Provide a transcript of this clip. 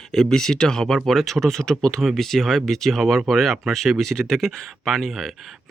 এই বিচিটা হবার পরে ছোট ছোট প্রথমে বিচি হয়, বিচি হবার পরে আপনার সেই বিচিটি থেকে পানি হয়।